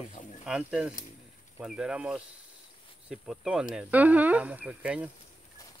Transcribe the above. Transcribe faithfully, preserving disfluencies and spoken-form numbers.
Antes, cuando éramos cipotones, uh-huh. Estábamos pequeños.